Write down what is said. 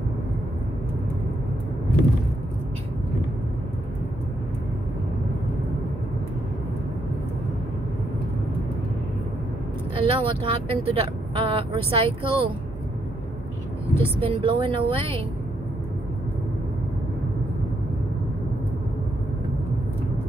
Allah, what happened to the recycle? Just been blown away.